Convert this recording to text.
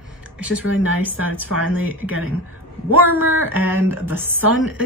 It's just really nice that it's finally getting warmer and the sun